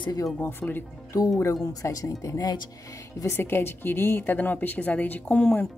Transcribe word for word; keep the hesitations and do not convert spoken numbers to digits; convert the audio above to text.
Você viu alguma floricultura, algum site na internet e você quer adquirir, tá dando uma pesquisada aí de como manter.